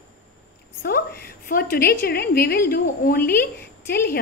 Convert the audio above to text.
So for today children, we will do only till here.